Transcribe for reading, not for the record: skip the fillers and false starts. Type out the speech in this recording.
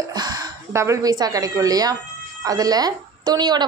Double பீஸாக கிடைக்கும் இல்லையா, அதில் துணியோட.